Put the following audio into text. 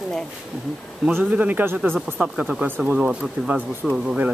Не. Може ли да ни кажете за постапката која се водела против вас во судот во Велес?